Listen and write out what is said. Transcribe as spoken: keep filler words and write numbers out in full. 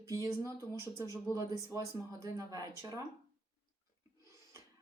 Пізно, тому що це вже була десь восьма година вечора.